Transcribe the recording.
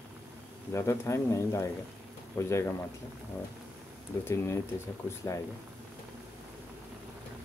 ज़्यादा टाइम नहीं लगेगा, हो जाएगा मतलब, और 2-3 मिनट ऐसा कुछ लगेगा।